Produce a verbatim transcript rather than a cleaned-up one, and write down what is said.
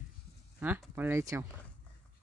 A, poleciał.